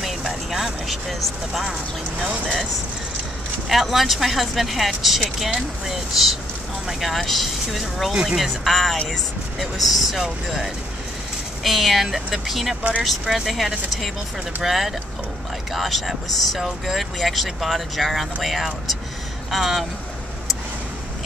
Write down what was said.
Made by the Amish is the bomb. We know this. At lunch, my husband had chicken, which, oh my gosh, he was rolling his eyes. It was so good. And the peanut butter spread they had at the table for the bread, oh my gosh, that was so good. We actually bought a jar on the way out.